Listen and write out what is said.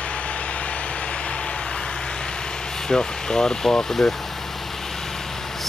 شاہکار پارک دے۔